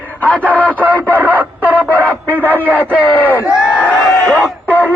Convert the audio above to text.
হাজারো শহীদের রক্তের উপর আপনি দাঁড়িয়ে আছেন। রক্তের।